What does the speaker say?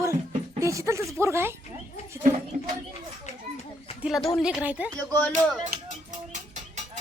ते शीतलच पोरग आहे. शीतल, तिला दोन लेकर आहेत. गोलो.